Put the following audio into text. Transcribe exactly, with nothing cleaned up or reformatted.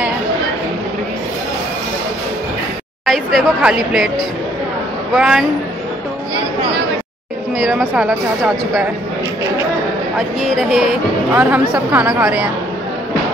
Guys देखो खाली plate, one two. मेरा मसाला चाट आ चुका है और ये रहे, और हम सब खाना खा रहे हैं।